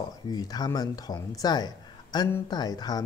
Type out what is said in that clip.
与他们同在，恩待他。